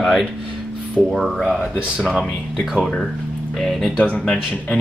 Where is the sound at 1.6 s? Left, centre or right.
Right.